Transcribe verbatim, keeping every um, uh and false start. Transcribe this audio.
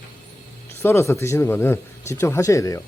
썰어서 드시는 거는 직접 하셔야 돼요.